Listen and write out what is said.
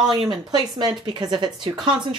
Volume and placement, because if it's too concentrated,